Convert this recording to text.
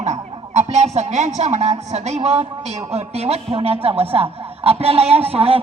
आपल्या सगळ्यांच्या मनात सदैव टेवत ठेवण्याचा वसा आपल्याला या सोहळ्यात.